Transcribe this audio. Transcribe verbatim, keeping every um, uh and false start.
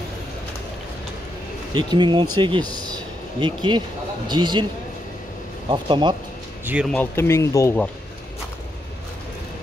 Эки миң он сегиз, эки дизель, автомат, жыйырма алты миң доллар.